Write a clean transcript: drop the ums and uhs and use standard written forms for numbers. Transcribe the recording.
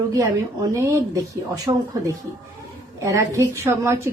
রোগী আমি অনেক দেখি, অসংখ্য দেখি। এরা ঠিক সময়।